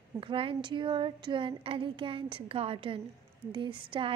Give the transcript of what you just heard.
grandeur to an elegant garden. The style.